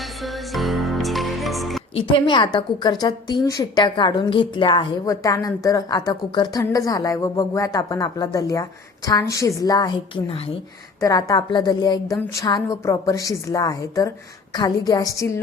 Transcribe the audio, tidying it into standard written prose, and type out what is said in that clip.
इथे मी आता कुकरच्या 3 शिट्ट्या काढून घेतल्या आहे व त्यानंतर आता कुकर थंड झाला आहे व बघूयात आपण आपला दलिया छान शिजला आहे की नाही. तर आता आपला दलिया एकदम छान व प्रॉपर शिजला आहे. तर खाली गॅसची